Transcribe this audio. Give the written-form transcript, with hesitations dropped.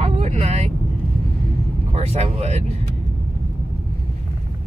Why wouldn't I? Of course I would.